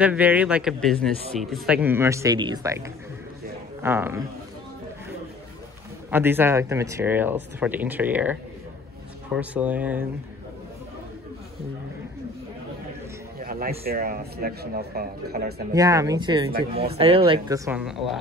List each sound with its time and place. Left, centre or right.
0.0 s speech: centre
6.0 s speech: centre
9.4 s speech: centre
13.4 s speech: right
15.7 s speech: centre
17.6 s speech: centre